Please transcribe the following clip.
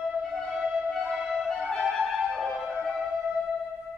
(no speech)